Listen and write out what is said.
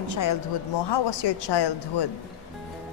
Childhood mo. How was your childhood?